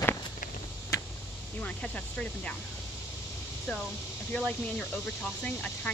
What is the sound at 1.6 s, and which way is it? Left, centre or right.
Speech, centre.